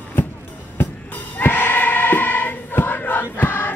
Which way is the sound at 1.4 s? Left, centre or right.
Left.